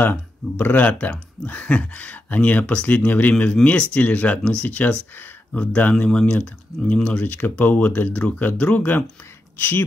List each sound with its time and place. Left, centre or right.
0.0 s speech: left
7.2 s speech: left